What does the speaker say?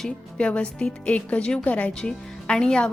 व्यवस्थित एकजीव करायची आणि यावर.